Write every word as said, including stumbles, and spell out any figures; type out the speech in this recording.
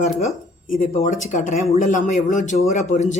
பாருங்க, இது இப்போ உடச்சி காட்டுறேன். உள்ளெல்லாமல் எவ்வளோ ஜோராக பொரிஞ்சு.